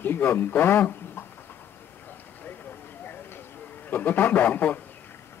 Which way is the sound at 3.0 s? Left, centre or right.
Left.